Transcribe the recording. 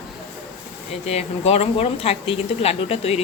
এই যে এখন গরম গরম থাকতেই কিন্তু লাড্ডুটা তৈরি।